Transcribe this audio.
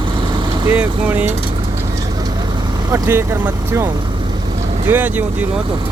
13 ગુણી 8 એકરમાં થયું. જોયા જેવું જીરું હતું.